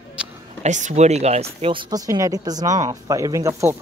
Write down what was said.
I swear to you guys, it was supposed to be 90% off, but it got full.